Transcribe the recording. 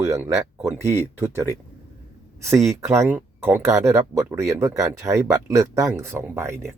มืองและคนที่ทุจริต 4 ครั้งของการได้รับบทเรียนเรื่องการใช้บัตรเลือกตั้ง2ใบเนี่ย